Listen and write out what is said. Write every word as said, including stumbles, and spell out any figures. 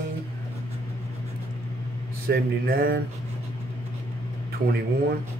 seventy-nine, twenty-one.